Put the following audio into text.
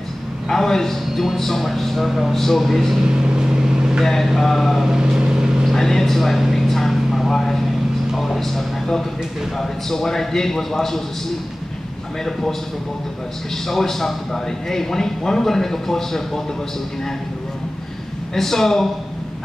I was doing so much stuff, I was so busy that I needed to like make time for my wife and all of this stuff, and I felt convicted about it. So what I did was, while she was asleep, I made a poster for both of us, because she's always talked about it. Hey, when are we going to make a poster of both of us so we can hang in the room? And so